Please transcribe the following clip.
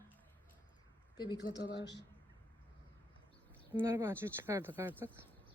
Bebek odalar. Bunları bahçeye çıkardık artık.